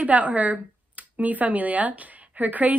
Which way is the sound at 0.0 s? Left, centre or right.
Right.